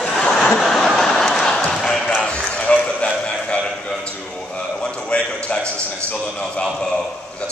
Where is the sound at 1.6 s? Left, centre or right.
Centre.